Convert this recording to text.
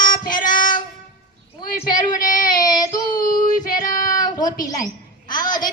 ફેરવ. હુંય ફેરવું ને તુંય ફેરવ. ટોપી લાય. આવો.